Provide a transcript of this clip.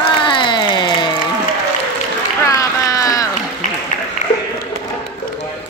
Right. Bravo.